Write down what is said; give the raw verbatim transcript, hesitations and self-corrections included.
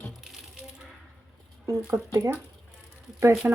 కొద్దిగా ఉప్పు వేసాను.